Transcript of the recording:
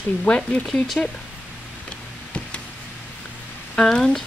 Wet your Q-tip and